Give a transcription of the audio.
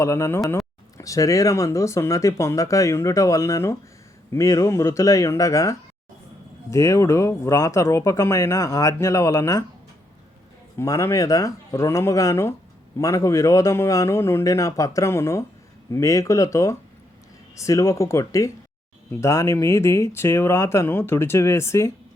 వలనను శరీరమందు సున్నతి పొందక యుండుట వలనను మీరు మృతులై ఉండగా, దేవుడు వ్రాత రూపకమైన ఆజ్ఞల వలన మన మీద రుణముగాను మనకు విరోధముగాను నుండిన పత్రమును మేకులతో సిలువకు కొట్టి, దాని మీది చేవ్రాతను తుడిచివేసి.